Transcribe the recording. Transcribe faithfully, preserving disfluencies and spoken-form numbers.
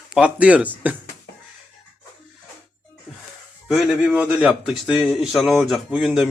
Patlıyoruz. Böyle bir model yaptık işte, inşallah olacak. Bugün de.